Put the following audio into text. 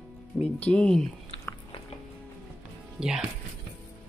Medellin. Ya.